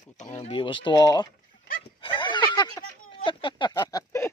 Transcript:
Putang ina, biwas to ah.